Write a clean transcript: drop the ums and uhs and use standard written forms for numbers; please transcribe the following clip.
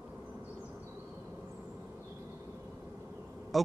ئەو.